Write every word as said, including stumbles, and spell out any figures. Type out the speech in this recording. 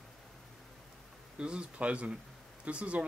This is pleasant. This is almost